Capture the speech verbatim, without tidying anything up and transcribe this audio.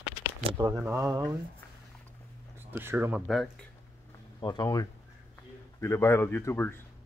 No traje nada, güey. Just the shirt on my back. Oh, está, güey. Dile bye a los YouTubers.